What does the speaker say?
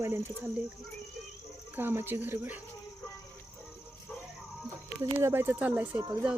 वाल्यांचं चाललंय कामाची गडबड. जिजाबाईचा चाललाय स्वयंपाक. जाऊ.